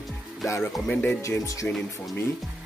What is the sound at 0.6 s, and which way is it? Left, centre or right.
Speech, left.